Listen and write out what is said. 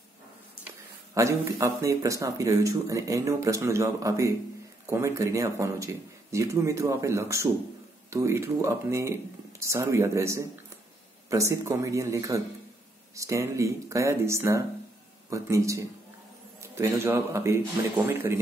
આજે હું આપને એક પ્રશ્ન આપી રહ્યો છું અને એનો પ્રશ્નનો જવાબ આપે કોમેન્ટ કરીને આપવાનો છે. જેટલું મિત્રો આપણે લખશો તો એટલું આપને સારું યાદ રહેશે. પ્રસિદ્ધ કોમેડિયન લેખક સ્ટેનલી કયા દેશના વતની છે? તો એનો જવાબ આપે મને કોમેન્ટ કરીને.